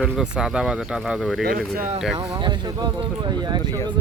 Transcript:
তো সাদা বাজে টাদা বাজে হয়ে গেলে ট্যাক্স।